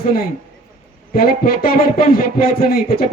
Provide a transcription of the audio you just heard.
नाही, त्याला पोटावर पण झोपवायचं नाही, त्याच्या.